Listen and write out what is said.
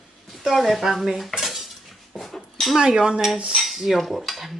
Dolewamy majonez z jogurtem.